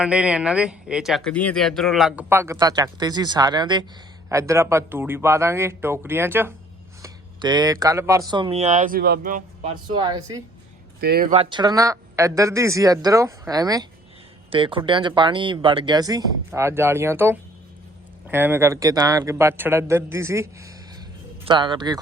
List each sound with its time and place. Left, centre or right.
0.0 s speech: centre; by 9.7 s right
9.9 s speech: centre
11.0 s speech: right; by 22.0 s centre